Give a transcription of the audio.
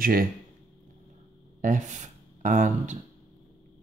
J, F and.